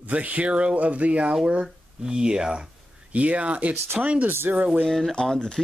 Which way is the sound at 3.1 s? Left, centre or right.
Right.